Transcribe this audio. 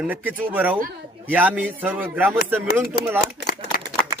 नक्कीच उभं राहू. हे आम्ही सर्व ग्रामस्थ मिळून तुम्हाला.